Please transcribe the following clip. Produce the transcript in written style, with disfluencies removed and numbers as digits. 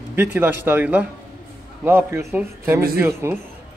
Bit ilaçlarıyla ne yapıyorsunuz? Temizliyorsunuz.